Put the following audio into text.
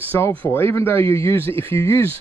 Sulphur, even though you use it, if you use